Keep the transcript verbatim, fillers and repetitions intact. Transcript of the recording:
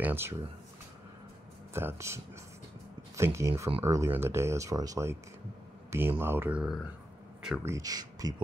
Answer that thinking from earlier in the day as far as like being louder to reach people.